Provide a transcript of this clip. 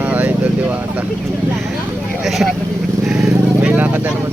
Idol Diwata. May lakad na naman.